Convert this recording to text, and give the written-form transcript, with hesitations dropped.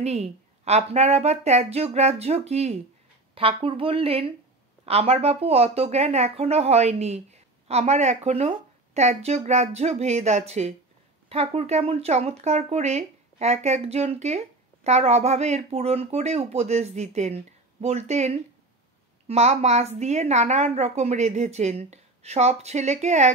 আপনার আবার ত্যায্য গ্রাহ্য কি? ঠাকুর বললেন, আমার বাপু অত জ্ঞান এখনো হয়নি, আমার এখনো ত্যায্য গ্রাহ্য ভেদ আছে। ঠাকুর কেমন চমৎকার করে এক একজনকে তার অভাবের পূরণ করে উপদেশ দিতেন। বলতেন, মা মাছ দিয়ে নানান রকম রেঁধেছেন, সব ছেলেকে এক।